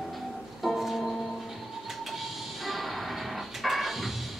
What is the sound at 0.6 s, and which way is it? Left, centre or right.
Music, centre.